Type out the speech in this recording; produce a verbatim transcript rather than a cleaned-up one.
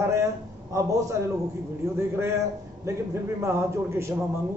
रहे हैं, आप बहुत सारे लोगों की वीडियो देख रहे हैं, लेकिन फिर भी मैं हाथ जोड़ के क्षमा मांगू।